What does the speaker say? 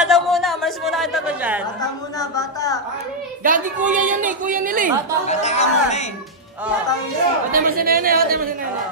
Bata muna, umalis muna kita ko dyan. Bata muna, bata. Gagi kuya yan eh, kuya nila eh. Bata ka muna eh. Bata mo si Nene, bata mo si Nene.